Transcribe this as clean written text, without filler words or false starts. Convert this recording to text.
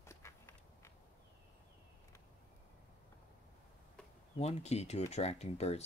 One key to attracting birds